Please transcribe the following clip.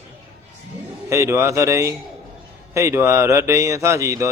ဟိတွာ သတိံ ဟိတွာ ရတိံ အစရှိသော